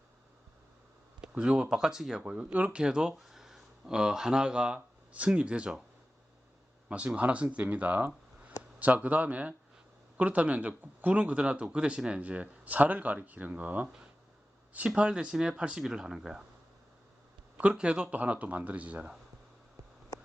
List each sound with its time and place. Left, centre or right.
1.3 s speech: centre
6.8 s speech: centre
17.6 s speech: centre